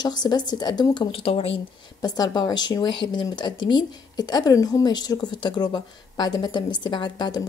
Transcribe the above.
شخص بس اتقدموا كمتطوعين، بس 24 واحد من المتقدمين اتقبلوا ان هم يشتركوا في التجربة بعد ما تم استبعاد بعض.